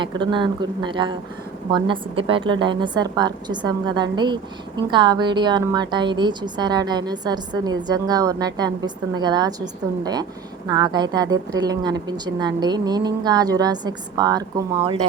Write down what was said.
ఎక్కడున్నాను అనుకుంటున్నారా? మొన్న సిద్దిపేటలో డైనోసార్ పార్క్ చూసాం కదండి, ఇంకా ఆ వీడియో అనమాట ఇది. చూసారా, డైనోసార్స్ నిజంగా ఉన్నట్టే అనిపిస్తుంది కదా చూస్తుంటే. నాకైతే అదే థ్రిల్లింగ్ అనిపించిందండి. నేను ఇంకా జురాసిక్స్ పార్క్ మామూలు.